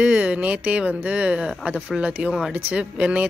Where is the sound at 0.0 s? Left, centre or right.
Centre.